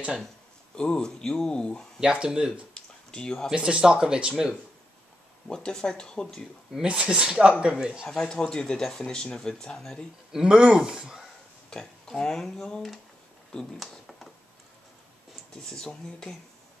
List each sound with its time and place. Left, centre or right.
0.7 s speech: centre
2.0 s speech: centre
2.7 s a sound: centre
3.5 s speech: centre
5.5 s speech: centre
6.8 s speech: centre
8.2 s speech: centre
10.3 s speech: centre
12.1 s speech: centre
15.5 s speech: centre